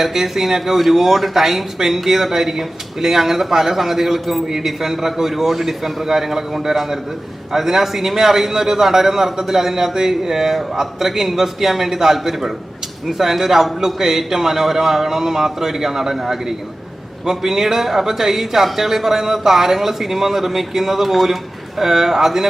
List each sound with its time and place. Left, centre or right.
0.0 s a man's voice: centre